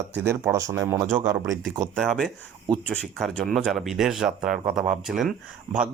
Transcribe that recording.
শিক্ষার্থীদের পড়াশোনায় মনোযোগ আরও বৃদ্ধি করতে হবে। উচ্চশিক্ষার জন্য যারা বিদেশ যাত্রার কথা ভাবছিলেন, ভাগ্য।